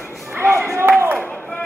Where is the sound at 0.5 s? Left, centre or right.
Right.